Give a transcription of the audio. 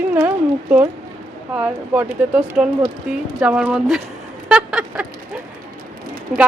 না মুক্তোর, আর বডিতে তো স্টোন ভর্তি জামার মধ্যে।